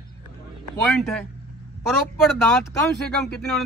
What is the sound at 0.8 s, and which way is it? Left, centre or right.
Speech, centre.